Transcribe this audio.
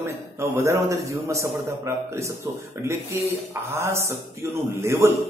વધારે વધારે જીવનમાં સફળતા પ્રાપ્ત કરી શકશો. એટલે કે આ શક્તિઓનું લેવલ.